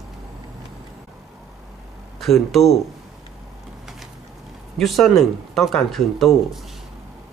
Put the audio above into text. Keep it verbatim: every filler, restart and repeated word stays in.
คืนตู้ User หนึ่ง ต้องการคืนตู้